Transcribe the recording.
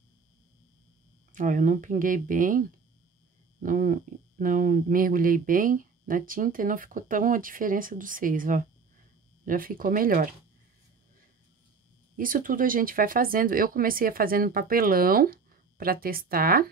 Ó, eu não pinguei bem, não mergulhei bem na tinta e não ficou tão a diferença dos 6, ó. Já ficou melhor. Isso tudo a gente vai fazendo. Eu comecei a fazer no papelão pra testar.